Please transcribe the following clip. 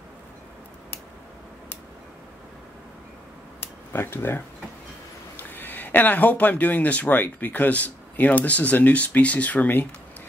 Back to there. And I hope I'm doing this right because, you know, this is a new species for me.